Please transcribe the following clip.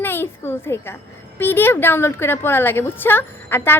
না স্কুল থেকে, PDF download করে পড়া লাগে, বুঝছো? আর তার।